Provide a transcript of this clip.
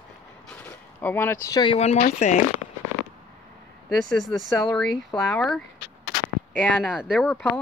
I wanted to show you one more thing. This is the celery flower, and there were pollen.